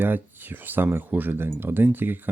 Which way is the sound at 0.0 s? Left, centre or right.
Right.